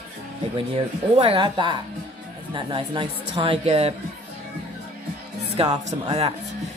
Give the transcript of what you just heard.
Like when you, oh, I got that. Isn't that nice? A nice tiger scarf, something like that.